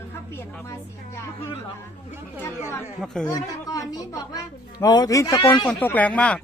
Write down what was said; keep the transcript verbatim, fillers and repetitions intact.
เขาเปลี่ยนออกมาเสียงยาว เมื่อคืนเหรอ แต่ก่อน เมื่อคืน แต่ก่อนนี้บอกว่า โอ้ที่สกลฝนตกแรงมาก